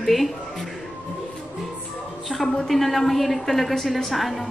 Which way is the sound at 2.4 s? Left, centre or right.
Centre.